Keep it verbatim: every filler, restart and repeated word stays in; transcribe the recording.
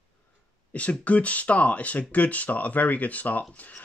It's a good start. It's a good start. A very good start.